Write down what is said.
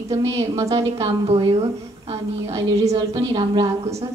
एकदमै मजाले काम भयो अनि अहिले रिजल्ट पनि राम्रो आएको छ।